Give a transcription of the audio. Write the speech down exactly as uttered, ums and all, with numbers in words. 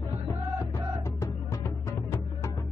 (no speech)